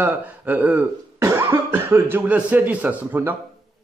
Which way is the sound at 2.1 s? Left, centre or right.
Right.